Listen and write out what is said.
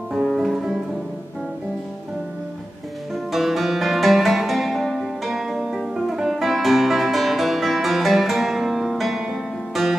(no speech)